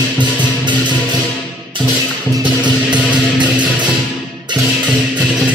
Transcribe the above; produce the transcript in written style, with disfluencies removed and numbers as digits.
(no speech)